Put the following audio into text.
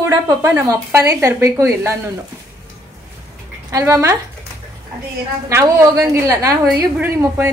ಕೂಡ ಪಾಪ ನಮ್ಮ ಅಪ್ಪನೇ ತರಬೇಕು ಎಲ್ಲಾನು ಅಲ್ವಮ್ಮ? ನಾವು ಹೋಗಂಗಿಲ್ಲ, ನಾವು ಅಯ್ಯೋ ಬಿಡು ನಿಮ್ಮಪ್ಪನೇ.